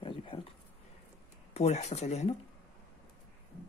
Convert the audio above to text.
هادي بحال هكا. Point اللي حصلت عليه هنا.